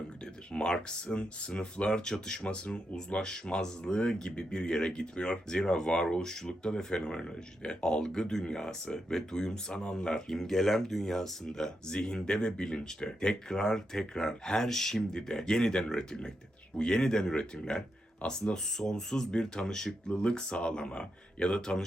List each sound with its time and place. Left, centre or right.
0.5 s speech: centre